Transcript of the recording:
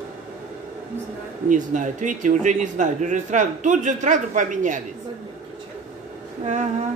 Не знаю. Не знают. Видите, уже не знают. Уже сразу, тут же сразу поменялись. Ага.